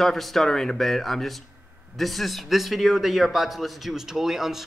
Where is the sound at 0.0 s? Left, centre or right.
Centre.